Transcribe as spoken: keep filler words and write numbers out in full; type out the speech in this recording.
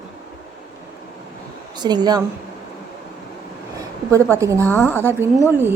சரிங்களா? இப்போ வந்து பார்த்தீங்கன்னா, அதான் விண்ணுளி.